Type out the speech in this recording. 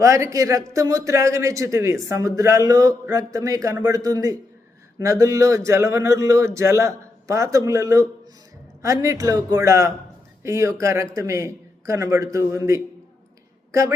వారికి రక్తము త్రాగనిచ్చితివి. సముద్రాల్లో రక్తమే కనబడుతుంది, నదుల్లో, జలవనరుల్లో, జలపాతములలో అన్నిట్లో కూడా ఈ యొక్క రక్తమే కనబడుతూ ఉంది. కాబట్టి.